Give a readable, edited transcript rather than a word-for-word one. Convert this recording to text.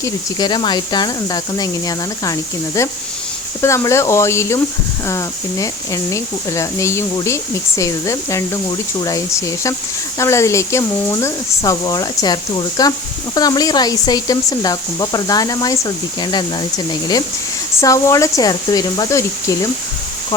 രുചികരമായിട്ടാണ് ഉണ്ടാക്കുന്നത് എങ്ങനെയാണെന്നാണ് കാണിക്കുന്നത്. ഇപ്പോൾ നമ്മൾ ഓയിലും പിന്നെ എണ്ണയും അല്ല നെയ്യും കൂടി മിക്സ് ചെയ്തത് രണ്ടും കൂടി ചൂടായതിന് ശേഷം നമ്മളതിലേക്ക് 3 സവോള ചേർത്ത് കൊടുക്കാം. അപ്പോൾ നമ്മൾ ഈ റൈസ് ഐറ്റംസ് ഉണ്ടാക്കുമ്പോൾ പ്രധാനമായും ശ്രദ്ധിക്കേണ്ട എന്താണെന്ന് വെച്ചിട്ടുണ്ടെങ്കിൽ സവോള ചേർത്ത് വരുമ്പോൾ അതൊരിക്കലും